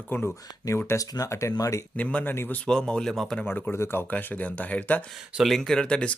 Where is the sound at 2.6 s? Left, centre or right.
Centre.